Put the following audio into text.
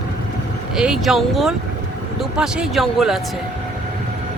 এই জঙ্গল, দুপাশেই জঙ্গল আছে।